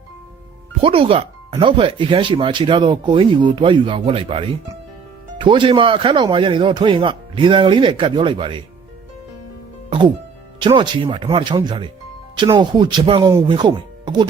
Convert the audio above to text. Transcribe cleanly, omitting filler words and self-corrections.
ဖိုးတုတ်ကအနောက်ဘက်အိခမ်းရှိမှခြေထားသောကိုအင်ကြီးကိုတွားယူကဝတ်လိုက်ပါတယ်။ထိုအချိန်မှာအခန်းတော်မှာရပ်နေသောထွန်းရင်ကလေသံကလေးနဲ့ကပ်ပြောလိုက်ပါတယ်။အကိုကျွန်တော်ခြေမှာဓမ္မတစ်ချောင်းယူထားတယ်။ကျွန်တော်ဟိုဂျပန်ကောင်ကိုဝင်ခုတ်မယ်။အကို။